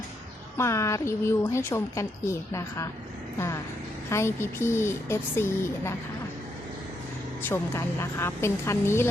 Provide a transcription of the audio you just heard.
มารีวิวให้ชมกันอีกนะคะ ให้พี่ๆ FC นะคะ ชมกันนะคะ เป็นคันนี้